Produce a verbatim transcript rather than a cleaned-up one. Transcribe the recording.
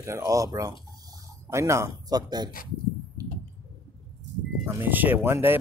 At all, bro. I know. Fuck that. I mean, shit, one day.